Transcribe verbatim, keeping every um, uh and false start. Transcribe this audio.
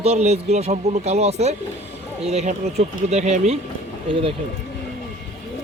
লেজগুলো সম্পূর্ণ কালো আছে। এই যে দেখেন, আপনার চোখটুকু দেখাই আমি। এই যে দেখেন।